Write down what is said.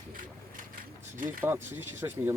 30, ponad 36 milionów.